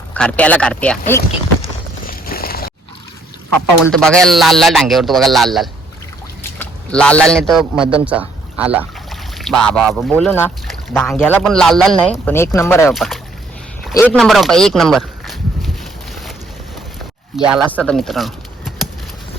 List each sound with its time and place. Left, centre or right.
0.1 s speech: centre
2.0 s clip-clop: left
3.9 s speech: centre
6.6 s a sound: centre
7.3 s speech: centre
12.9 s speech: centre
13.9 s a sound: centre
17.3 s speech: centre